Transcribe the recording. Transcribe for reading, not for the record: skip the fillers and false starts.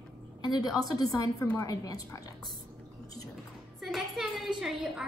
And they're also designed for more advanced projects, which is really cool. So next thing I'm going to be showing you are